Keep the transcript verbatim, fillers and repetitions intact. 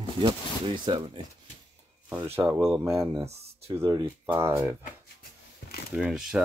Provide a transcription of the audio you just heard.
Yep, three seventy. hundred shot Will of Madness, two thirty-five. three hundred shot.